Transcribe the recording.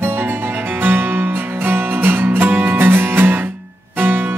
(no speech)